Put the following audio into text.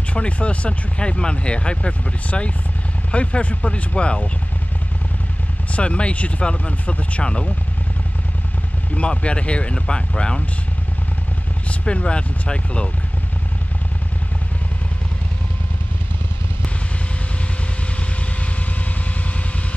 21st Century Caveman here. Hope everybody's safe. Hope everybody's well. So, major development for the channel. You might be able to hear it in the background. Just spin round and take a look.